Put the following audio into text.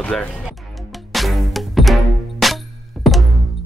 There.